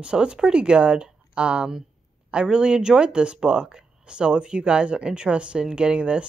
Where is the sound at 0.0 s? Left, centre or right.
Centre.